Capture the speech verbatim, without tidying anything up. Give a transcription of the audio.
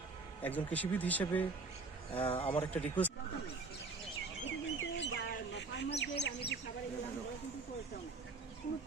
একজন কৃষিবিদ হিসেবে আহ, আমার একটা রিকোয়েস্ট। এটা কিন্তু ফার্মারদের, আমি যে সাভারে গেলাম, ওরা কিন্তু কোনো।